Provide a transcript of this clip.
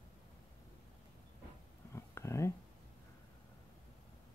Okay.